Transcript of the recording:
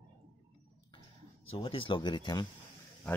So what is logarithm?